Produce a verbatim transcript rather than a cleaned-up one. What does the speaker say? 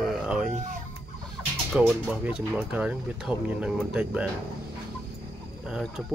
ឲ្យកូនរបស់វាចំនួនក្រោយហ្នឹងវាធំជាងនឹងបន្តិចបាទ។ ចំពោះ